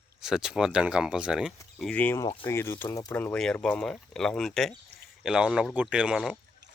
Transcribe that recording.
చచ్చిపోద్దండి compulsory. ఇది మొక్క ఎదుగుతున్నప్పుడు అండి వైఆర్ బామ ఇలా ఉంటే, ఇలా ఉన్నప్పుడు కొట్టేయాలి మనం.